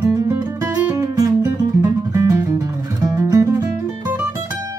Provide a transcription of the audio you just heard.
(no speech)